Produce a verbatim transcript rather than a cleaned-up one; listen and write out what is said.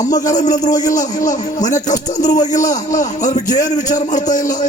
ಅಮ್ಮ ಆರಾಮಿಲ್ಲ ಅಂದ್ರೂ ಹೋಗಿಲ್ಲ, ಮನೆ ಕಷ್ಟ ಅಂದ್ರೂ ಹೋಗಿಲ್ಲ, ಅದ್ರ ಬಗ್ಗೆ ಏನು ವಿಚಾರ ಮಾಡ್ತಾ ಇಲ್ಲ.